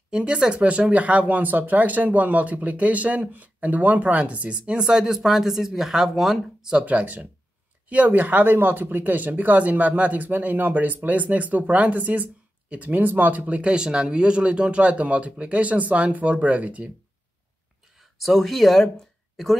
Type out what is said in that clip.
In this expression, we have one subtraction, one multiplication, and one parenthesis. Inside this parenthesis, we have one subtraction. Here we have a multiplication because in mathematics, when a number is placed next to parentheses, it means multiplication, and we usually don't write the multiplication sign for brevity. So here, according